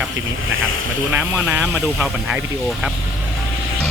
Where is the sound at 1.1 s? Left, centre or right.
Right.